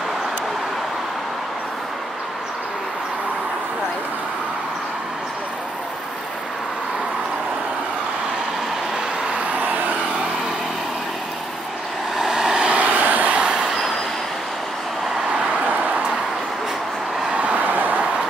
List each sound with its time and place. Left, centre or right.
12.2 s vehicle: centre
12.7 s vehicle: right
13.0 s vehicle: right
13.4 s train: right
17.4 s vehicle: right
17.7 s vehicle: right